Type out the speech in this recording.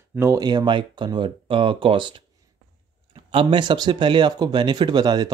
No EMI convert cost. अब मैं सबसे पहले आपको बेनिफिट बता देता।